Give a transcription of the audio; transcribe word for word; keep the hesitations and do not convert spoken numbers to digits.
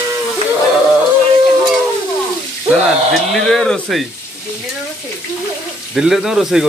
ନା ନା, ଦିଲ୍ଲୀରେ ରୋଷେଇ। ଦିଲ୍ଲୀର ରୋଷେଇ। ଦିଲ୍ଲୀରେ ତମେ ରୋଷେଇ।